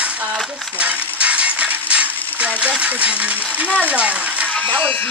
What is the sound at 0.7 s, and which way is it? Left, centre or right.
Coin, right.